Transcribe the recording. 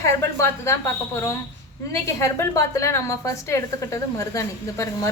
Herbal பாத் தான் பார்க்க போகிறோம். இன்னைக்கு ஹெர்பல் பாத்தில் நம்ம ஃபர்ஸ்ட் எடுத்துக்கிட்டது மருதாணி. இந்த பாருங்க.